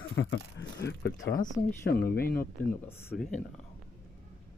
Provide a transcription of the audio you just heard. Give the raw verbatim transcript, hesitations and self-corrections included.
これトランスミッションの上に乗ってんのがすげえな。